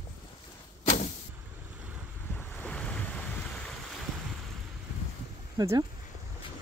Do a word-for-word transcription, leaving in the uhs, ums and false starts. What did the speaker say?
Hocam.